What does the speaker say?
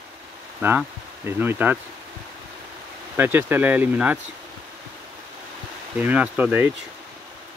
Da? Deci nu uitați. Pe acestea le eliminați. Eliminați tot de aici.